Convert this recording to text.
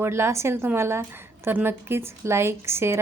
आवडला असेल तुम्हाला तर नक्कीच लाईक, शेअर.